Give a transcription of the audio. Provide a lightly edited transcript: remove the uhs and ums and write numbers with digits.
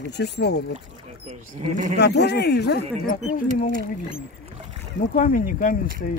Честное слово, вот. Да, тоже не видишь, да? Я тоже не могу видеть. Ну, камень не камень стоит.